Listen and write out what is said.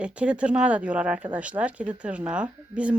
Kedi tırnağı da diyorlar arkadaşlar. Kedi tırnağı. Bizim